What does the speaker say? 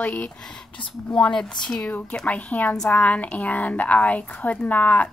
Just wanted to get my hands on, and I could not.